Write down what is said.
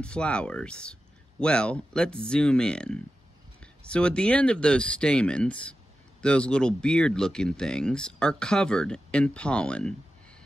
Flowers? Well, let's zoom in. So at the end of those stamens, those little beard-looking things are covered in pollen.